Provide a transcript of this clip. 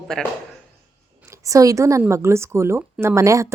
ಬರೋಣ. ಸೊ ಇದು ನನ್ನ ಮಗಳು ಸ್ಕೂಲು. ನಮ್ಮ ಮನೆ ಹತ್ರ.